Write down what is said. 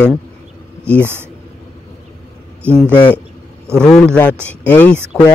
Is in the rule that a square.